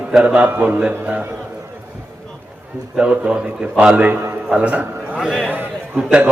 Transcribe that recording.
কুত্তার বাপ বললেন না, কুত্তাও তো অনেকে পালে, পালে না? কুত্তা।